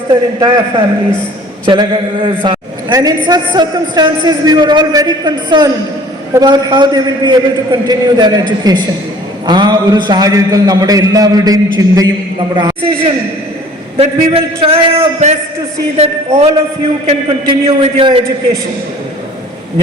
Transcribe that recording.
Their entire families. ചില And in such circumstances, we were all very concerned about how they will be able to continue their education. ആ ഒരു സാഹചര്യത്തിൽ നമ്മുടെ എല്ലാവരുടെയും ചിന്തയും നമ്മുടെ Decision that we will try our best to see that all of you can continue with your education.